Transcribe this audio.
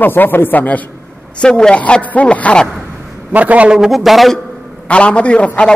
Soo fadhiistaa meesha, isagu waa xadful xaraka. Marka waa lagu daray calaamadihii rafcada.